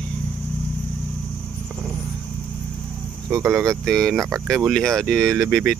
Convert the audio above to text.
So kalau kata nak pakai boleh lah, dia lebih better.